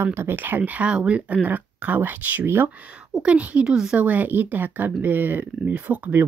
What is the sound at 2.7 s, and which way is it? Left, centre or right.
Speech, right.